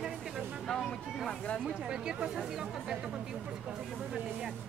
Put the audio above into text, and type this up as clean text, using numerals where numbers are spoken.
No, muchísimas gracias. Cualquier cosa sigo en contacto contigo por si conseguimos material.